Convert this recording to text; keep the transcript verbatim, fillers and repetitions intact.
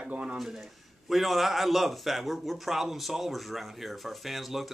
Going on today? Well, you know, I, I love the fact we're, we're problem solvers around here. If our fans looked